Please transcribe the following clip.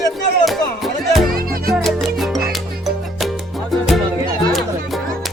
எத்தனை வருஷம்? அதை கேட்கணும்.